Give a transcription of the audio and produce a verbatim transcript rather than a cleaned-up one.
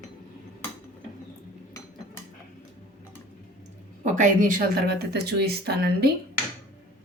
ఒక ఐదు నిమిషాల తర్వాత అయితే చూపిస్తానండి.